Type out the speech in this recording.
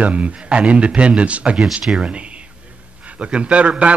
And independence against tyranny. The Confederate battle.